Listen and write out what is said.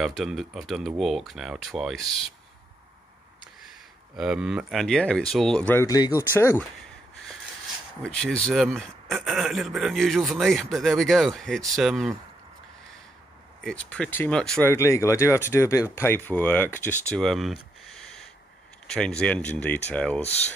I've done the walk now twice. And yeah, it's all road legal too, which is a little bit unusual for me, but there we go. It's pretty much road legal. I do have to do a bit of paperwork just to change the engine details.